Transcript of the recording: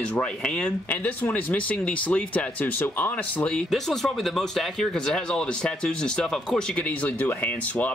his right hand, and this one is missing the sleeve tattoo. So honestly, this one's probably the most accurate because it has all of his tattoos and stuff. Of course, you could easily do a hand swap.